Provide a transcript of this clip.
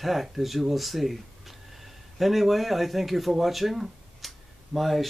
Intact, as you will see. Anyway, I thank you for watching my